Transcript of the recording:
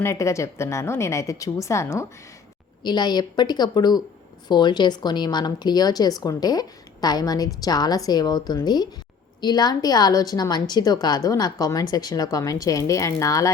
డెఫినెట్గా చెప్తున్నాను, నేనైతే చూశాను. ఇలా ఎప్పటికప్పుడు ఫోల్డ్ చేసుకొని మనం క్లియర్ చేసుకుంటే టైం అనేది చాలా సేవ్ అవుతుంది. ఇలాంటి ఆలోచన మంచిదో కాదో నాకు కామెంట్ సెక్షన్లో కామెంట్ చేయండి. అండ్ నాలా.